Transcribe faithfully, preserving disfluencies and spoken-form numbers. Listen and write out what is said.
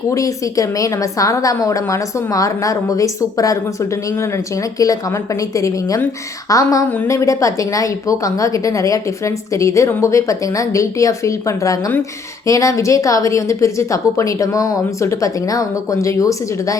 கூடிய சீக்கிரமே நம்ம சாரதாமாவோட மனசும் மாறினா ரொம்பவே சூப்பராக இருக்கும்னு சொல்லிட்டு நீங்களும் நினச்சிங்கன்னா கீழே கமெண்ட் பண்ணி தெரிவிங்க. ஆமாம், முன்னை விட பார்த்தீங்கன்னா இப்போது கங்கா கிட்ட நிறையா டிஃப்ரென்ஸ் தெரியுது. ரொம்பவே பார்த்தீங்கன்னா கில்ட்டியாக ஃபீல் பண்ணுறாங்க. ஏன்னா விஜய் காவேரி வந்து பிரித்து தப்பு பண்ணிட்டோமோ அப்படின்னு சொல்லிட்டு பார்த்தீங்கன்னா அவங்க கொஞ்சம் யோசிச்சுட்டு தான்.